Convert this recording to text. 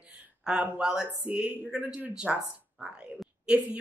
While at sea, you're gonna do just fine. If you